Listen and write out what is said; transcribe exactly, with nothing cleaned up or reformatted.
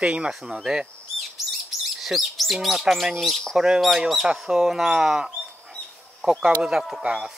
ていますので、出品のためにこれは良さそうな小株だとか。